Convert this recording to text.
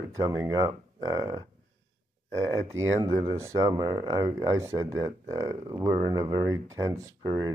Coming up at the end of the summer, I said that we're in a very tense period.